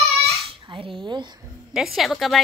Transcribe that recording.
Hairil. Dah siap pakai baju?